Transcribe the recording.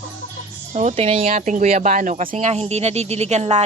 Oh, tingnan niyo yung ating guyabano kasi nga hindi nadidiligan lagi.